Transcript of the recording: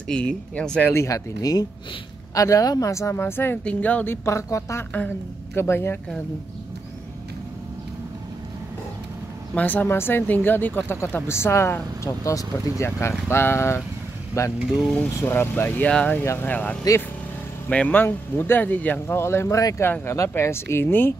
Yang saya lihat ini adalah massa-massa yang tinggal di perkotaan kebanyakan. Massa-massa yang tinggal di kota-kota besar, contoh seperti Jakarta, Bandung, Surabaya yang relatif memang mudah dijangkau oleh mereka karena PSI ini.